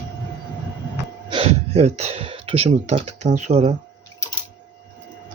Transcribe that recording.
Evet, tuşumuzu taktıktan sonra.